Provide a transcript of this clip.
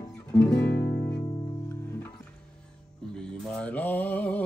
Be my love.